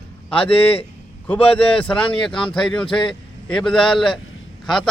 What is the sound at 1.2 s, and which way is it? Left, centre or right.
A man's voice, centre.